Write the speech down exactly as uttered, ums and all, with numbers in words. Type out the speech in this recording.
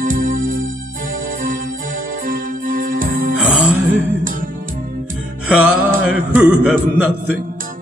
I, I who have nothing.